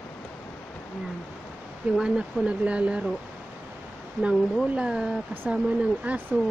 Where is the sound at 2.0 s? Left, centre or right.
Centre.